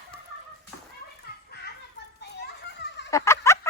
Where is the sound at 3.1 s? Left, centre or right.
Centre.